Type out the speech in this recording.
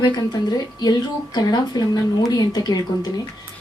ಬೇಕಂತಂದ್ರೆ ಎಲ್ಲರೂ ಕನ್ನಡ ಫಿಲಮ್ನ ನೋಡಿ ಅಂತ ಕೇಳ್ಕೊತೀನಿ.